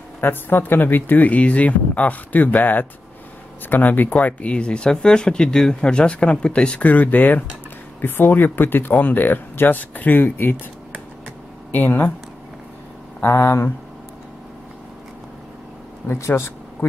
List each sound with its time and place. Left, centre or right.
0.2 s speech: left
6.9 s speech: left
11.7 s speech: left
13.2 s speech: left
16.2 s speech: left